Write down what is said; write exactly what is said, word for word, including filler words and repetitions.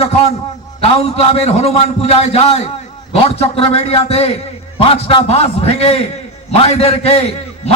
যখন টাউন ক্লাবের হনুমান পূজায় যায়, গড়চক্রবেড়িয়াতে পাঁচটা বাস ভেঙে মায়েদেরকে।